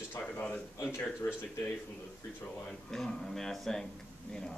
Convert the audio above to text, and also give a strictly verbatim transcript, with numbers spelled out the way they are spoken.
Just talk about an uncharacteristic day from the free throw line. Yeah, I mean, I think, you know,